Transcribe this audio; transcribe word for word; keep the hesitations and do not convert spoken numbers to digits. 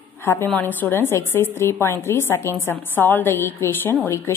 Happy morning students. Exercise three point three second sum. Solve the equation. ஒரு equation.